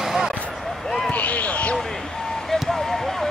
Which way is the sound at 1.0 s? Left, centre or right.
Left.